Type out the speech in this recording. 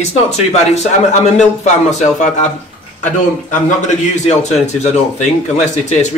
It's not too bad. I'm a milk fan myself. I'm not going to use the alternatives, I don't think, unless they taste